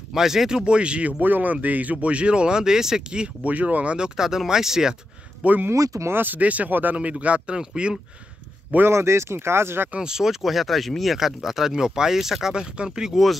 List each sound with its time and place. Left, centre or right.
0.1 s speech: centre; by 1.1 s right
1.2 s speech: right; by 3.3 s centre
3.4 s speech: right
4.2 s speech: centre
5.7 s speech: right
6.2 s speech: right
6.7 s speech: right
7.0 s speech: right
8.8 s speech: right
10.0 s speech: centre
12.5 s speech: centre
13.1 s speech: centre